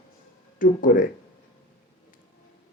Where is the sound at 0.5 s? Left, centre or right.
Left.